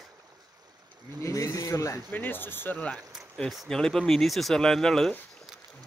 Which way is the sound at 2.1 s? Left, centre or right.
Left.